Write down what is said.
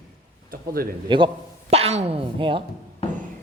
쫙 뻗어야 되는데. 얘가 빵 해야.